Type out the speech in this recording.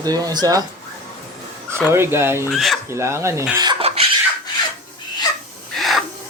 Ito yung isa. Sorry guys, kailangan eh.